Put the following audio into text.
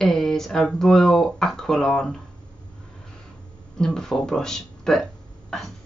Is a Royal Aqualon number 4 brush, but I